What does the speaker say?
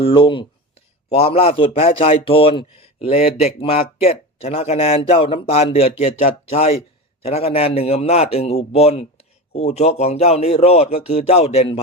ลุง ฟอร์มล่าสุดแพ้ชายโทน เลเด็กมาร์เก็ต ชนะคะแนนเจ้าน้ำตาลเดือดเกียรติจัดชัย ชนะคะแนนหนึ่งอำนาจอึ่งอุบล คู่ชกของเจ้านิโรธก็คือเจ้าเด่น